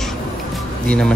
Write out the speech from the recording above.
Hindi naman.